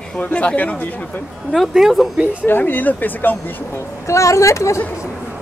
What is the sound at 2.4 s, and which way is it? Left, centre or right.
Speech, left.